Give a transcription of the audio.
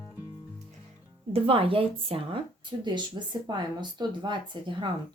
2 яйця. Сюди ж висипаємо 120 г.